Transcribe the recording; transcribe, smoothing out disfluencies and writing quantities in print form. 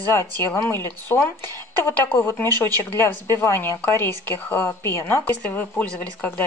За телом и лицом. Это вот такой вот мешочек для взбивания корейских пенок. Если вы пользовались когда-либо